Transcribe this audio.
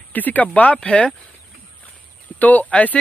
किसी का बाप है, तो ऐसे।